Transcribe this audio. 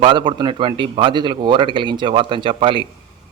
బాధపడుతున్నటువంటి బాధితులకు ఊరట కలిగించే వార్త అని చెప్పాలి.